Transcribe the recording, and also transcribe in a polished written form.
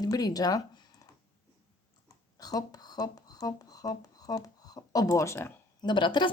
Bridge'a. Hop, hop, hop, hop, hop, hop. O Boże. Dobra, teraz.